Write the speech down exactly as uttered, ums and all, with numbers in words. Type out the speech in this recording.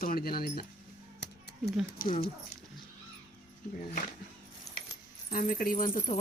ತೊಗೊಂಡಿದ್ದೆ ನಾನು ಇದನ್ನ. ಇದು. ಹ್ಞೂ, ಆಮೇಲೆ ಕಡೆ ಇವಂತೂ.